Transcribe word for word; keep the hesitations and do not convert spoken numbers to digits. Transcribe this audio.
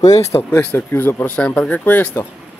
Questo, questo è chiuso per sempre anche questo.